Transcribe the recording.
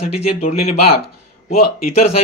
तोडलेले बाक व इतर.